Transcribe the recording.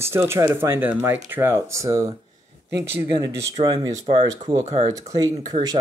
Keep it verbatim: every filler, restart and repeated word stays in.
Still try to find a Mike Trout, so I think she's gonna destroy me as far as cool cards. Clayton Kershaw.